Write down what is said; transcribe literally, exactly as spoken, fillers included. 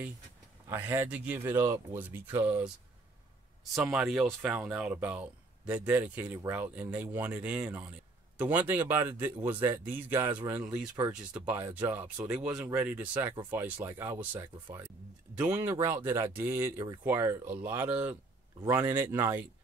I had to give it up was because somebody else found out about that dedicated route and they wanted in on it. The one thing about it was that these guys were in lease purchase to buy a job, so they wasn't ready to sacrifice like I was sacrificed. Doing the route that I did, it required a lot of running at night.